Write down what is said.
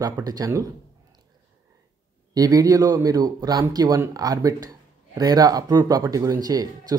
Property channel. ఈ వీడియోలో మీరు Ramky 1 orbit RERA approved property గురించి.